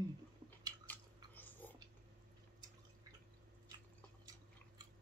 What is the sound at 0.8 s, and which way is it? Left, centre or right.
Chewing, centre.